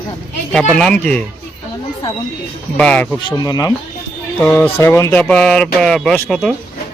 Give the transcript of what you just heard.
আপনার নাম কি? আমার নাম শ্রাবন্তী। বা খুব সুন্দর নাম। তো শ্রাবন্তী আপার বয়স কত?